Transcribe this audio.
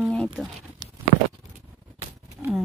Itu.